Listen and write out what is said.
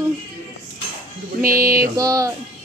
May God.